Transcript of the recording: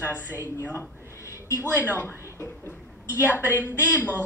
Seño. Y bueno, y aprendemos.